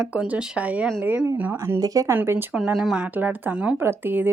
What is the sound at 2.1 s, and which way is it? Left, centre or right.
Speech, right.